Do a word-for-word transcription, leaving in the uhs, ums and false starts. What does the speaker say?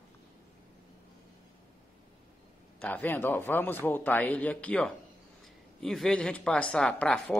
Tá vendo? Ó, vamos voltar ele aqui, ó. Em vez de a gente passar pra fora,